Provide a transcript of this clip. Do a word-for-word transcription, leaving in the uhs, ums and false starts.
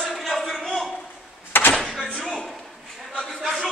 Меня в тюрьму? Не хочу. Так и скажу.